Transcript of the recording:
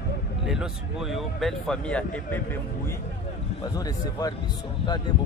Lelo sikoyo belle famille ya Ebebe Mbui bazo recevoir biso kaka nde.